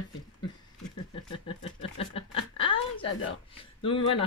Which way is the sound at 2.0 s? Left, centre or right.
Centre.